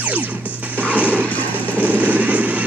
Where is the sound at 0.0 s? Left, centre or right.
Right.